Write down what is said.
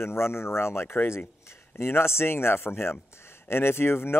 And running around like crazy. And you're not seeing that from him. And if you've